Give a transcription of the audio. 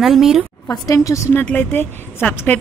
మీరు first time చూస్తున్నట్లయితే subscribe.